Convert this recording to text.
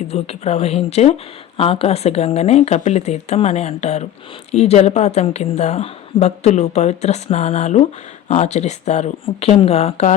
దూకి ప్రవహించే ఆకాశగంగనే కపిలతీర్థం అని అంటారు. ఈ జలపాతం కింద భక్తులు పవిత్ర స్నానాలు ఆచరిస్తారు. ముఖ్యంగా.